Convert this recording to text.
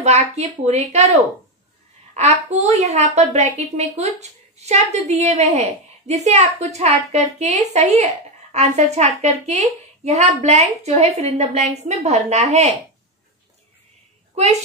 वाक्य पूरे करो। आपको यहाँ पर ब्रैकेट में कुछ शब्द दिए हुए हैं जिसे आपको छांट करके सही आंसर छांट करके यहाँ ब्लैंक जो है fill in the blanks में भरना है। क्वेश्चन।